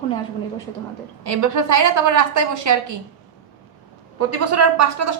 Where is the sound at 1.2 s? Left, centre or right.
Right.